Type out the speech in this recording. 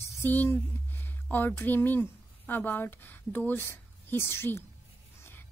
Seeing or dreaming about those history.